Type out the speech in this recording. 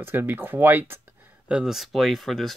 It's going to be quite the display for this